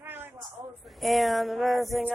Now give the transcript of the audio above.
And another thing.